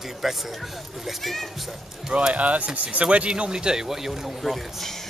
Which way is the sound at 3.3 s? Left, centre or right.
Right.